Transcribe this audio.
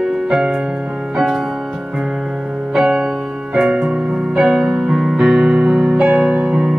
(no speech)